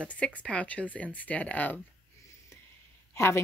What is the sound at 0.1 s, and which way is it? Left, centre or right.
Speech, left.